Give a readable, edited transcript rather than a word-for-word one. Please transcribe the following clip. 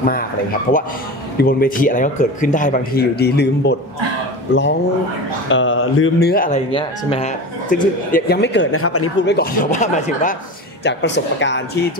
มากๆเลยครับเพราะว่าอยู่บนเวทีอะไรก็เกิดขึ้นได้บางทีอยู่ดีลืมบท ร้อง ลืมเนื้ออะไรอย่างเงี้ยใช่ไหมฮะซึ่งยังไม่เกิดนะครับอันนี้พูดไว้ก่อนแต่ว่าหมายถึงว่าจากประสบการณ์ที่